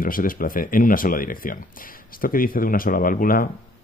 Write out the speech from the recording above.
Se desplace en una sola dirección. Esto que dice de una sola válvula.